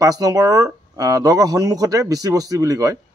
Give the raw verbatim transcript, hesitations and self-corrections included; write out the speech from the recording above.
পাঁচ নম্বৰৰ দৰগাৰ সন্মুখতে বিচি বস্তি বুলি কয়।